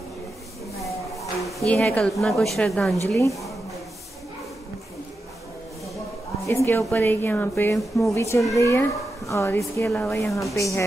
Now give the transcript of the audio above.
ये है कल्पना को श्रद्धांजलि। इसके ऊपर एक यहाँ पे मूवी चल रही है और इसके अलावा यहाँ पे है।